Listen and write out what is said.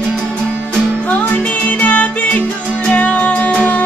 Honina bigura.